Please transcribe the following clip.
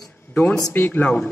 Don't speak loudly.